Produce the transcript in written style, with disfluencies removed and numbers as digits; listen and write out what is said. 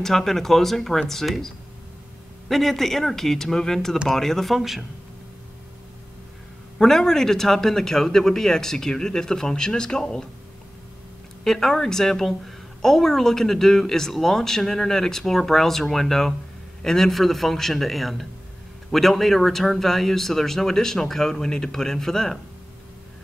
Type in a closing parentheses, then hit the Enter key to move into the body of the function. We're now ready to type in the code that would be executed if the function is called. In our example, all we're looking to do is launch an Internet Explorer browser window and then for the function to end. We don't need a return value, so there's no additional code we need to put in for that.